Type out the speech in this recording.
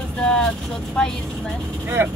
Dos outros países, né? É.